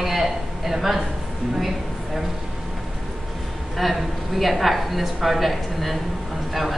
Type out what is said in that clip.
It in a month, right? So we get back from this project and then on that one.